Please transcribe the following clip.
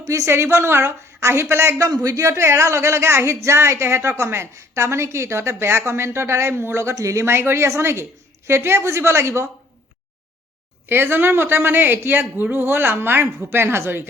পিছ এৰিব নোৱাৰ। আহি পেলাই একদম ভিডিঅ'টো এৰাৰ লগে লগে আহি যায় তেহেঁতৰ কমেণ্ট। তাৰমানে কি, তহঁতে বেয়া কমেণ্টৰ দ্বাৰাই মোৰ লগত লিলিমাই কৰি আছ নেকি? সেইটোৱে বুজিব লাগিব। এইজনৰ মতে মানে এতিয়া গুৰু হ'ল আমাৰ ভূপেন হাজৰিকা।